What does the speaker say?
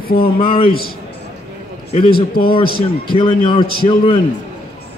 Before marriage. It is abortion, killing our children.